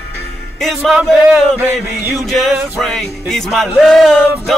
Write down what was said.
It's my bell, baby, you just ring. It's my love.